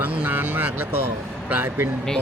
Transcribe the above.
ฝังนานมากแล้วก็กลายเป็น